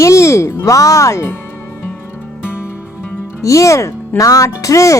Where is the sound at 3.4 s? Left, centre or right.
Left.